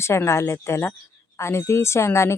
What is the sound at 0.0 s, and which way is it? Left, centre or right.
Speech, left.